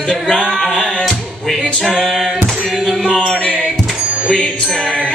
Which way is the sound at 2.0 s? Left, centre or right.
Centre.